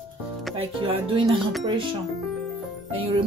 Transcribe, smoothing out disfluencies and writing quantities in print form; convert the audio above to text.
Like you are doing an operation. Then you